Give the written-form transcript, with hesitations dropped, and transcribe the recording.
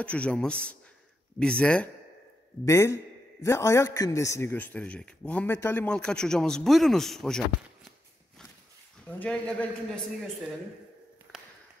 Hocamız bize bel ve ayak kündesini gösterecek. Muhammed Ali Malkaç hocamız, buyurunuz hocam. Öncelikle bel kündesini gösterelim.